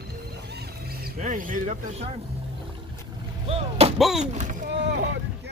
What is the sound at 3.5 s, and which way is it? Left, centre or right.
Artillery fire, right.